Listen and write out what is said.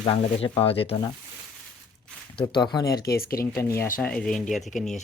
বাংলাদেশে পাওয়া যেত না। তো তখনই আর কি স্ক্রিনটা নিয়ে আসা, এই যে ইন্ডিয়া থেকে নিয়ে।